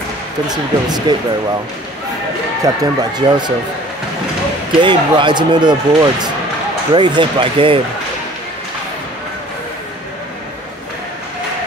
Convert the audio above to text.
Doesn't seem to be able to skate very well. Kept in by Joseph. Gabe rides him into the boards. Great hit by Gabe.